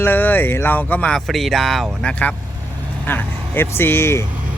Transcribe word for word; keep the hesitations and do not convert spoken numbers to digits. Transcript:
เลยเราก็มาฟรีดาวน์นะครับ อ่ะ FC.